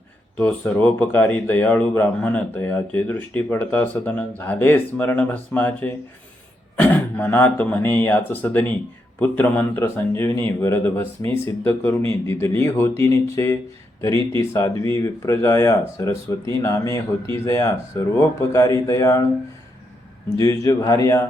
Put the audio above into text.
तो सर्वोपकारी दयाळू ब्राह्मण तयाचे दृष्टी पडता सदन झाले स्मरण भस्माचे. मनात म्हणे याच सदनी पुत्रमंत्र संजीवनी वरद भस्मी सिद्ध करुणी दिदली होती निश्चय. तरी ती साध्वी विप्रजाया सरस्वती नामे होती जया सर्वोपकारी दयाळ द्विज भार्या.